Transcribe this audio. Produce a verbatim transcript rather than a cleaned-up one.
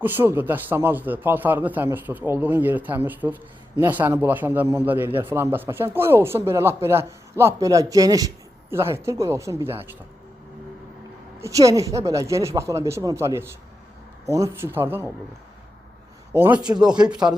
Qusuldur, dəstəmazdır, paltarını təmiz tut, olduğun yeri təmiz tut, nə səni bulaşanda mundar eləyər filan bəsməkan. Qoy olsun belə, lap belə, lap belə geniş izah etdir, qoy olsun bir dənə kitab. Geniş də belə, geniş vaxt olan birisi bunu mütaliə etsin. on üç il tardan oldu bu. on üç ildə oxuyub qurtardı.